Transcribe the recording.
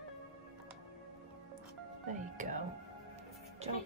There you go. Job.